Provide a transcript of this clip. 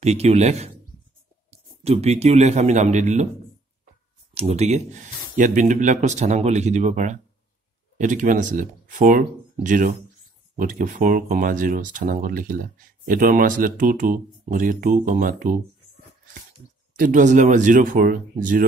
PQ লেখ। তো PQ লেখ আমি নাম দি দিলোঁ। গতিকে ইয়াত বিন্দুবিলাকৰ স্থানাংক লিখি দিব পাৰা। এইটো কিমান আছিলে? 4 0, গতিকে 4, 0 স্থানাংকত লিখিলা। এইটো আমাৰ আছিলে 2 2, গতিকে 2, 2। এইটো আছিলে আমাৰ 0 4, 0।